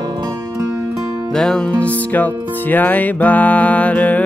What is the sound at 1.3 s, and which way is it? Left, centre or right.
Music, centre.